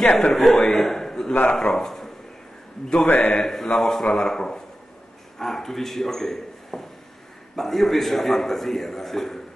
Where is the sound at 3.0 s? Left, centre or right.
Left.